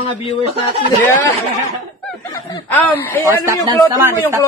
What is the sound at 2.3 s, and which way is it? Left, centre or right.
Speech, centre.